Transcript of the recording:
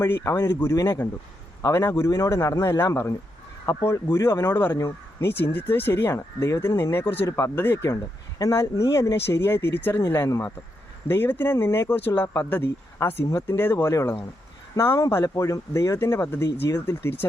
വഴി അവനൊരു ഗുരുവിനെ കണ്ടു. അവൻ ആ ഗുരുവിനോട് നടന്നതെല്ലാം പറഞ്ഞു. അപ്പോൾ ഗുരു അവനോട് പറഞ്ഞു, നീ ചിന്തിച്ചത് ശരിയാണ്, ദൈവത്തിന് നിന്നെക്കുറിച്ചൊരു പദ്ധതിയൊക്കെയുണ്ട്. എന്നാൽ നീ അതിനെ ശരിയായി തിരിച്ചറിഞ്ഞില്ല എന്ന് മാത്രം. ദൈവത്തിന് നിന്നെക്കുറിച്ചുള്ള പദ്ധതി ആ സിംഹത്തിന്റേതുപോലെയുള്ളതാണ്. നാമും പലപ്പോഴും ദൈവത്തിന്റെ പദ്ധതി ജീവിതത്തിൽ